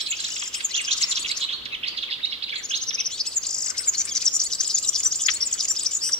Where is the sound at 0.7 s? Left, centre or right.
Centre.